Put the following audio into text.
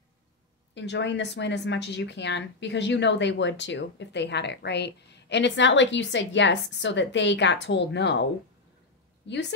Enjoying this win as much as you can, because you know they would too if they had it, right? And it's not like you said yes so that they got told no. You said